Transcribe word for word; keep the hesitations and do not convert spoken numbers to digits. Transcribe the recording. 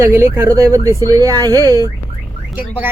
जंगली खरोदय पण दिसलेली आहे. केक बघा.